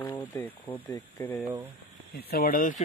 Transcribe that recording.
देखो, देखते रहो। हिस्सा बढ़ा।